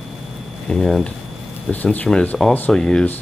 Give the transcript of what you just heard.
And this instrument is also used